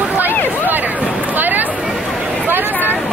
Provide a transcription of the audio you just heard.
Sliders. Sliders? Sliders?